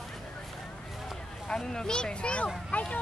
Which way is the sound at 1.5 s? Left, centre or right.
Centre.